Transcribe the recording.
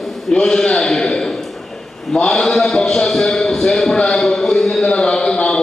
ಯೋಜನೆ ಆಗಿದೆ. ಮಾರದಿನ ಪಕ್ಷ ಸೇರ್ಪಡೆ ಆಗಬೇಕು. ಹಿಂದಿನ ದಿನ ರಾತ್ರಿ ನಾನು.